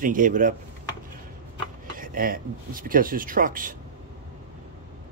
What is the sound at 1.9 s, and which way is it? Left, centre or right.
Speech, right.